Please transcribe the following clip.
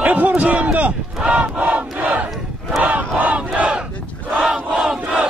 F로 시작합니다.